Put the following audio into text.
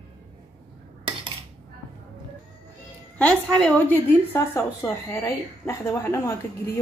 Hay asxaabi, waa ujeediin, saasaa usoo xiray dhexda, wax dhan waa ka geliyey.